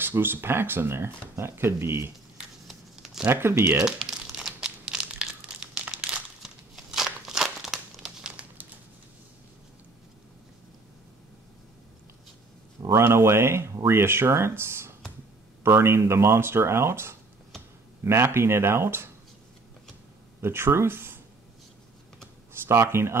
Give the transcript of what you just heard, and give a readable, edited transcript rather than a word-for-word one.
Exclusive packs in there. That could be it. Runaway, Reassurance, Burning the Monster Out, Mapping It Out, The Truth, Stocking